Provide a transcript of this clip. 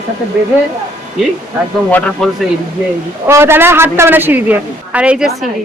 সাথে বেঁধে একদম ওয়াটারফলসে এদিক দিয়ে এদিক। ও তাহলে হাঁটতে হবে না সিঁড়ি দিয়ে। আর এই যে সিঁড়ি।